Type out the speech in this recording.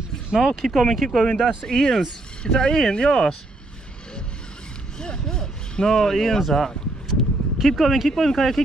No, keep going, keep going. That's Ian's. Is that Ian? Yours? No, that's yours. No, Ian's that. Keep going, keep going, Kaya, keep.